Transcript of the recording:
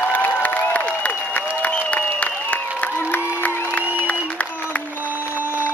Amin. Allah.